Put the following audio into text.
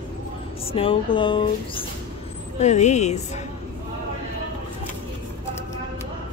Snow globes. Look at these.